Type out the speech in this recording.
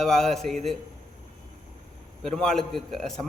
செய்து பெருமாளுக்கு.